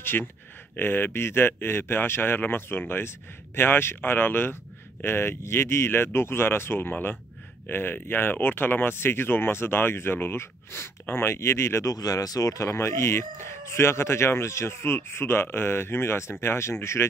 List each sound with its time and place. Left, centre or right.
0.1 s speech: left
0.7 s speech: left
11.8 s speech: left
12.6 s speech: left